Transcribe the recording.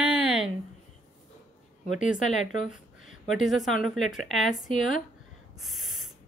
What is the sound of letter S here? S.